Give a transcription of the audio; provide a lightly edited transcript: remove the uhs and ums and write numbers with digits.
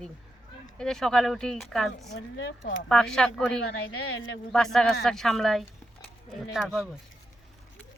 এই যে সকালে উঠি কাজ পাক শাক করি, বাচ্চা কাচ্চা সামলাই, তারপর বসি।